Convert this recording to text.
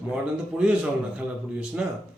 মহামেডান তো পরিবেশ ভালো না, খেলার পরিবেশ না।